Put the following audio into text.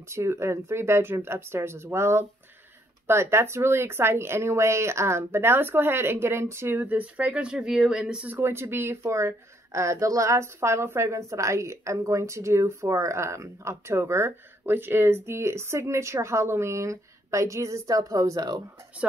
2 and 3 bedrooms upstairs as well. But that's really exciting anyway. But now let's go ahead and get into this fragrance review. And this is going to be for the last final fragrance that I am going to do for October, which is the Signature Halloween by Jesus Del Pozo. So